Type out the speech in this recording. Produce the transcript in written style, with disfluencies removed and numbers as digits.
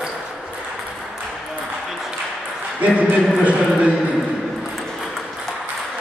Get Proszemy do linii.